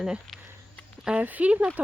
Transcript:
Filip.